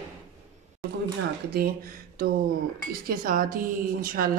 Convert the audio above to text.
को भी बना के दें। तो इसके साथ ही इंशाल्लाह।